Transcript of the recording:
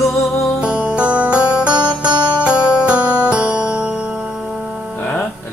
¿Ah?